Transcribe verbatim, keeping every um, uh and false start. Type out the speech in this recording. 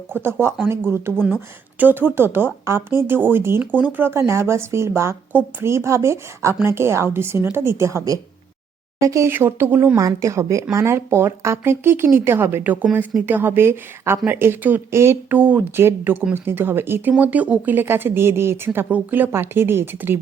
দক্ষতা হওয়া অনেক গুরুত্বপূর্ণ। চতুর্থত, আপনি যে ওই দিন কোনো প্রকার নার্ভাস ফিল বা খুব ফ্রিভাবে আপনাকে অডিশনটা দিতে হবে। আপনাকে এই শর্তগুলো মানতে হবে। মানার পর আপনাকে কী কী নিতে হবে? ডকুমেন্টস নিতে হবে, আপনার A to Z documents নিতে হবে। ইতিমধ্যে উকিলের কাছে দিয়ে দিয়েছেন, তারপর উকিলও পাঠিয়ে দিয়েছে।